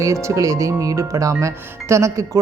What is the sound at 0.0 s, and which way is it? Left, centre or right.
Speech, right.